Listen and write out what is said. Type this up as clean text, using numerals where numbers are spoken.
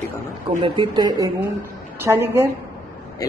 ¿No? Convertirte en un challenger.